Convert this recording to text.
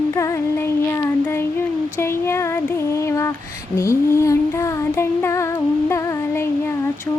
ఉండాలయ్యా దయుంచయ్యా దేవా, నీ అండా దండా ఉండాలయ్యా.